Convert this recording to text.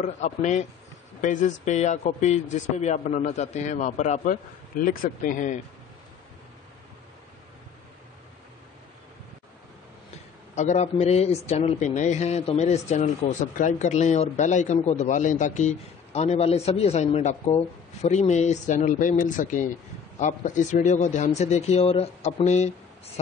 अपने पेजेस पे या कॉपी जिस पे भी आप बनाना चाहते हैं वहाँ पर आप लिख सकते हैं। अगर आप मेरे इस चैनल पे नए हैं तो मेरे इस चैनल को सब्सक्राइब कर लें और बेल आइकन को दबा लें ताकि आने वाले सभी असाइनमेंट आपको फ्री में इस चैनल पे मिल सकें। आप इस वीडियो को ध्यान से देखिए और अपने।